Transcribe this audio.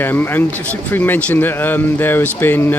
And just if we mention that there has been